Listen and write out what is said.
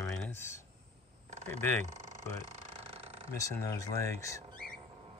I mean, it's pretty big, but missing those legs.